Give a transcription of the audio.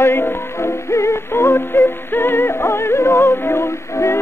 He thought she'd say, I love you.